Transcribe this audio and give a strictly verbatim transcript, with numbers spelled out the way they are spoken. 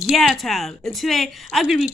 Yeah Tab, and today I'm gonna be